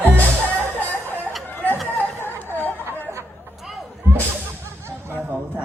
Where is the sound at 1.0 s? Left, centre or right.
Right.